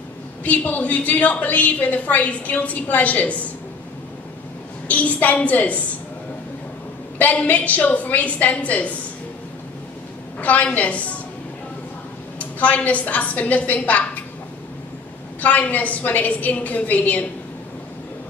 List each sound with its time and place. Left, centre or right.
0.4 s a woman's voice: left
4.8 s a woman's voice: left
7.2 s a woman's voice: left
10.4 s a woman's voice: left
12.4 s a woman's voice: left
15.4 s a woman's voice: left